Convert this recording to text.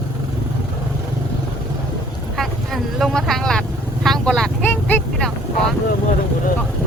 ทางอันลงมาทางหลัดทางบลัดแห้งติ๊กพี่น้องขอ เมื่อต้องเด้อ.